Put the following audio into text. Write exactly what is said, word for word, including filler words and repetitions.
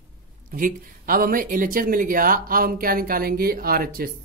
ठीक, अब हमें L H S मिल गया, अब हम क्या निकालेंगे, R H S.